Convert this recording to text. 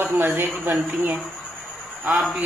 बहुत मज़े की बनती हैं। आप भी।